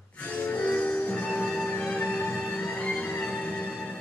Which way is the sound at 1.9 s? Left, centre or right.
Left.